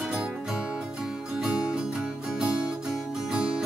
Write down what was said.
(no speech)